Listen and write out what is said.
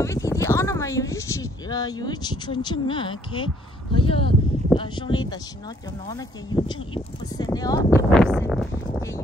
วิธีที่อ๋อmà yếu chỉ纯正呢，OK，还有用力的是nó cho nó là chỉ dùng chân 1% nữa, 1%.